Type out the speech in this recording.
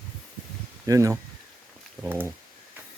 Yun, no. So,